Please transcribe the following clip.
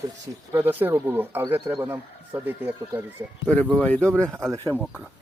Правда, сиро було, а вже треба нам садити, як то кажеться. Перебиває добре, але ще мокро.